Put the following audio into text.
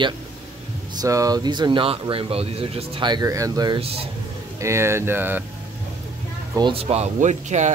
Yep. So these are not rainbow. These are just tiger endlers and gold spot woodcat.